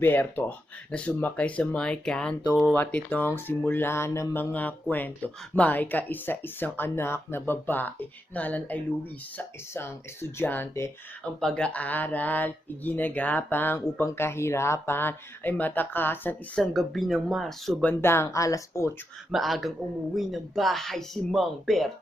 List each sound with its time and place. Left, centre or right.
0.0 s speech: left
2.7 s speech: left
4.5 s speech: left
9.4 s speech: left
11.3 s speech: centre
16.6 s speech: centre
18.0 s speech: left
19.3 s speech: centre